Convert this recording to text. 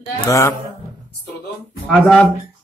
Да. С трудом. Ada.